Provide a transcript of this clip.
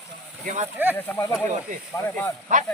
घे, मार. हे, सांभाळ बघ, वरती, मार, मार.